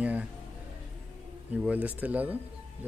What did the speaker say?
Igual de este lado.